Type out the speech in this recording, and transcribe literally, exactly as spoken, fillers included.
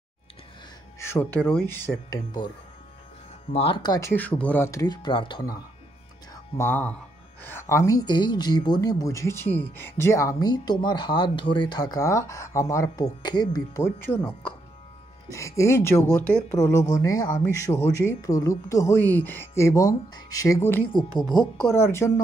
সতেরোই সেপ্টেম্বর, মার কাছে শুভরাত্রির প্রার্থনা। মা, আমি এই জীবনে বুঝেছি যে আমি তোমার হাত ধরে থাকা আমার পক্ষে বিপজ্জনক। এই জগতের প্রলোভনে আমি সহজেই প্রলুব্ধ হই এবং সেগুলি উপভোগ করার জন্য।